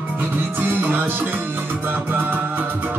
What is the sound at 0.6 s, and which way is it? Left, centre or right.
Music, right.